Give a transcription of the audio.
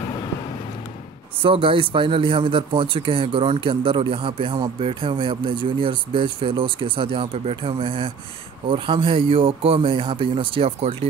So guys finally हम इधर पहुंच चुके हैं ग्राउंड के अंदर और यहाँ पे हम अब बैठे हुए हैं अपने juniors batch fellows के साथ यहाँ पे बैठे हुए हैं। और हम हैं यूओको में, यहाँ पे यूनिवर्सिटी ऑफ कोटली।